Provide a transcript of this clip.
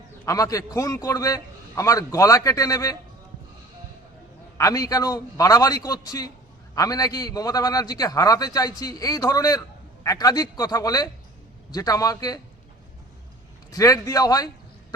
আমাকে খুন করবে, আমার গলা কেটে নেবে, আমি কেন বাড়াবাড়ি করছি, আমি নাকি মমতা ব্যানার্জিকে হারাতে চাইছি, এই ধরনের একাধিক কথা বলে, যেটা আমাকে থ্রেট দেওয়া হয়।